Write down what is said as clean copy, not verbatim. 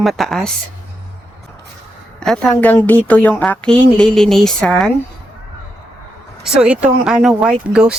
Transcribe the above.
Mataas. At hanggang dito yung aking lilinisan. So itong white ghost.